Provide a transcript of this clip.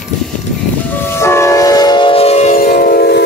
(no speech)